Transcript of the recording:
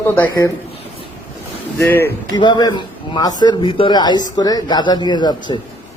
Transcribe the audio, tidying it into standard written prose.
তো দেখেন যে কিভাবে মাছের ভিতরে আইস করে গাঁজা নিয়ে যাচ্ছে।